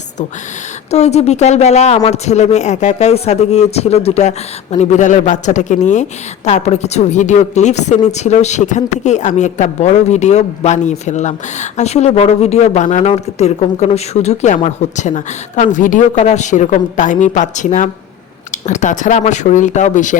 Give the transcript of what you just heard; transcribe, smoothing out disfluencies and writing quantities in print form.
তো ওই যে বিকালবেলা আমার ছেলে মেয়ে একা একাই ছাদে গিয়েছিল দুটা মানে বিড়ালের বাচ্চাটাকে নিয়ে। তারপরে কিছু ভিডিও ক্লিপস এনেছিল, সেখান থেকেই আমি একটা বড় ভিডিও বানিয়ে ফেললাম। আসলে বড় ভিডিও বানানোর এরকম কোনো সুযোগই আমার হচ্ছে না, কারণ ভিডিও করার সেরকম টাইমই পাচ্ছি না। আর তাছাড়া আমার শরীরটাও বেশি।